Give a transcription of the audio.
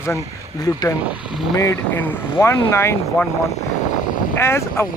Luyten, made in 1911 as a